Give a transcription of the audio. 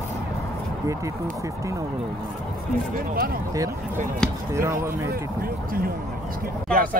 82 15 over हो गए, 13 over में 82।